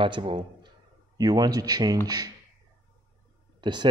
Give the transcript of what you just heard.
Compatible. You want to change the